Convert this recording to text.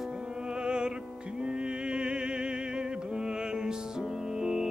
Vergebens.